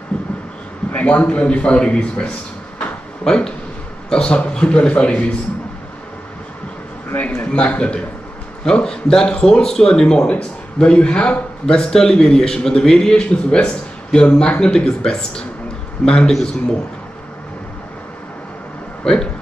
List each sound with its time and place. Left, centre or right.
0.1 s a sound: left
0.9 s a man's voice: left
7.2 s a man's voice: left
19.1 s speech: centre